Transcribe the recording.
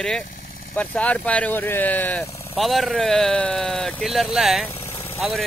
இப்போ சார் பாரு, ஒரு பவர் டில்லரில் அவர்.